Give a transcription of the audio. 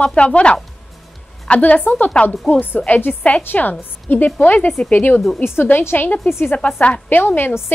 Uma prova oral. A duração total do curso é de 7 anos e depois desse período, o estudante ainda precisa passar pelo menos